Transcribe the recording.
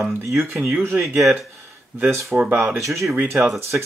You can usually get this for about, it usually retails at